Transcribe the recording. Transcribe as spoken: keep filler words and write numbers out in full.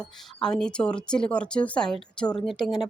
അവന് ഈ ചൊറിച്ചിൽ കുറച്ച് ദിവസമായിട്ട് ചൊറിഞ്ഞിട്ടിങ്ങനെ.